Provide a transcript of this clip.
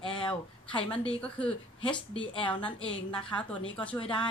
ไขมันดีก็คือ HDL นั่นเองนะคะ ตัวนี้ก็ช่วยได้